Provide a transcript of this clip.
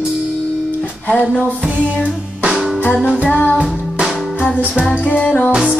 Had no fear, had no doubt, had this racket all.